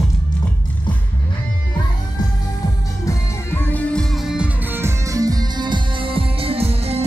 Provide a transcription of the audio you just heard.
(no speech)